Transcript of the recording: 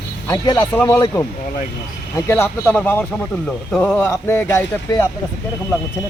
Uncle, আসসালামু আলাইকুম। ওয়ালাইকুম আসসালাম। আঙ্কেল, আপনি তো আমার বাবার সমতুল্য, তো আপনি গাড়িটা পেয়ে আপনার কাছে কিরকম লাগলো? ছেলে?